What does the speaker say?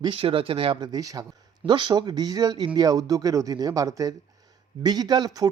বিশ্ব রচনায় আপনাদের স্বাগত। দর্শক, ডিজিটাল ইন্ডিয়া উদ্যোগের অধীনে ভারতের ডিজিটাল ফুড